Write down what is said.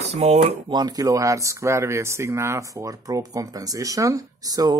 Small 1 kHz square wave signal for probe compensation. So